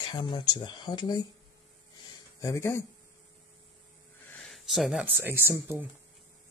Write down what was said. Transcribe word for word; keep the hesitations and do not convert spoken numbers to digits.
Camera to the Huddly. There we go. So that's a simple